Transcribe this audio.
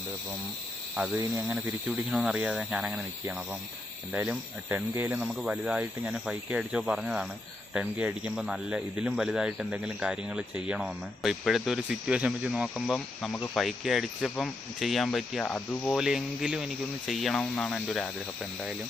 അപ്പം അത് ഇനി എങ്ങനെ തിരിച്ചു പിടിക്കണമെന്നറിയാതെ ഞാനങ്ങനെ നിൽക്കുകയാണ്. അപ്പം എന്തായാലും 10Kയിൽ നമുക്ക് വലുതായിട്ട് ഞാൻ 5K അടിച്ചോ പറഞ്ഞതാണ്, 10K അടിക്കുമ്പോൾ നല്ല ഇതിലും വലുതായിട്ട് എന്തെങ്കിലും കാര്യങ്ങൾ ചെയ്യണമെന്ന്. അപ്പോൾ ഇപ്പോഴത്തെ ഒരു സിറ്റുവേഷൻ വെച്ച് നോക്കുമ്പം നമുക്ക് 5K അടിച്ചപ്പം ചെയ്യാൻ പറ്റിയ അതുപോലെയെങ്കിലും എനിക്കൊന്ന് ചെയ്യണമെന്നാണ് എന്റെ ഒരു ആഗ്രഹം. അപ്പോൾ എന്തായാലും.